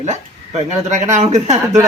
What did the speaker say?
இல்லை. இப்போ எங்களை துறக்கனா அவனுக்கு தான்.